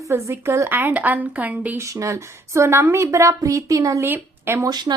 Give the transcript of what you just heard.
Physical and unconditional. So ನಮ್ಮಿಬ್ಬರ ಪ್ರೀತಿನಲ್ಲಿ emotional.